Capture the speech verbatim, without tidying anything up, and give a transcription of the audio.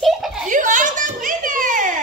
You are the winner!